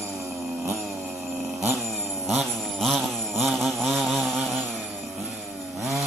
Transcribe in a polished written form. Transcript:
(no speech)